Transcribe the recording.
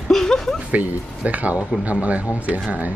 ฟรีได้ข่าวว่าคุณทำอะไรห้องเสียหาย